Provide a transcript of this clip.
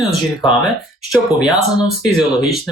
З жінками, що пов'язано з фізіологічними.